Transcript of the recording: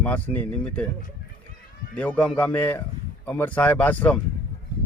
માસની નિમિત્તે દેવગામ ગામે અમર સાહેબ આશ્રમ.